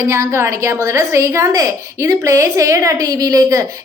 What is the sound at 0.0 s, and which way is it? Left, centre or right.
A woman's voice, right.